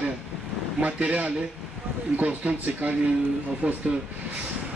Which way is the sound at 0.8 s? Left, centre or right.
Right.